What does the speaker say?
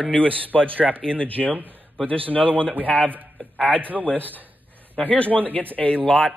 Newest Spudstrap in the gym, but there's another one that we have add to the list. Now here's one that gets a lot